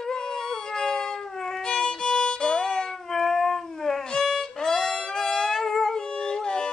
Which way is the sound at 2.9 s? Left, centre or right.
Centre.